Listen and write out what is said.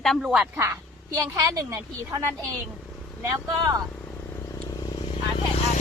ตำรวจค่ะ เพียงแค่1 นาทีเท่านั้นเอง แล้วก็ แค่